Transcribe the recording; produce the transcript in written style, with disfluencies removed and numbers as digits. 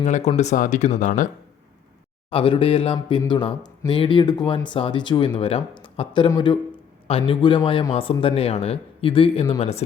നിങ്ങളെക്കൊണ്ട് സാധിക്കുന്നതാണ്. അവരുടെയെല്ലാം പിന്തുണ നേടിയെടുക്കുവാൻ സാധിച്ചു എന്ന് വരാം. അത്തരമൊരു അനുകൂലമായ മാസം തന്നെയാണ് ഇത് എന്ന് മനസ്സിലാക്കുക.